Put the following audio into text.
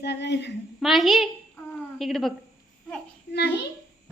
माही, इकडे बघ. नाही.